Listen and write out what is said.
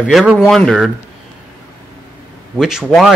Have you ever wondered which wire